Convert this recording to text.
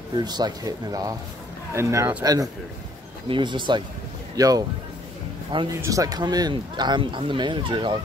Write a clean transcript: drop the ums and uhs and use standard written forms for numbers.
We were just like hitting it off. And now, and he was just like, yo, why don't you just like come in? I'm the manager. I'll